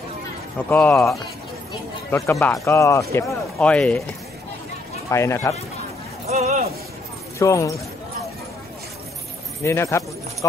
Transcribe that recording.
แล้วก็ รถกระบะก็เก็บอ้อย ไปนะครับ ช่วง นี้นะครับก็